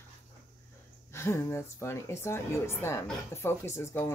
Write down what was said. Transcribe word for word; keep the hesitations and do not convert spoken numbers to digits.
That's funny. It's not you, it's them. The focus is going.